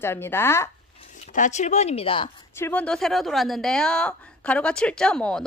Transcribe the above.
짜리입니다. 자, 7번입니다. 7번도 새로 들어왔는데요. 가로가 7.5,